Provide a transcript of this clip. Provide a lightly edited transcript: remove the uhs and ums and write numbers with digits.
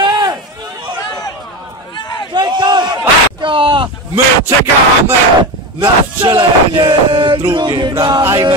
My czekamy na strzelenie drugiej bramki.